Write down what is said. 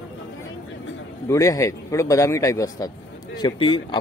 डोळे आहेत थोडे बदामी टाईप असतात. शेपटी.